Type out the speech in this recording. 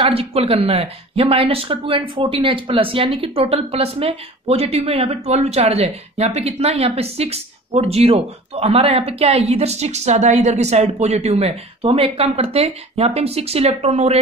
Charge equal करना है। ये माइनस का 2 and 14 H plus, यानी कि टोटल प्लस में पॉजिटिव में यहाँ पे 12 चार्ज है, यहाँ पे कितना है, यहाँ पे 6 और 0। तो हमारा यहाँ पे क्या है, इधर 6 ज्यादा है इधर की साइड पॉजिटिव में, तो हम एक काम करते हैं, यहाँ पे हम 6 इलेक्ट्रॉन और।